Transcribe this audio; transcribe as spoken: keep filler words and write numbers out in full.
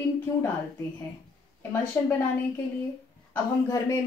क्यों डालते हैं? इमल्शन बनाने के लिए। अब हम घर में।